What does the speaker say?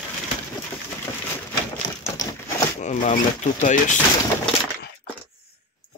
Mamy tutaj jeszcze.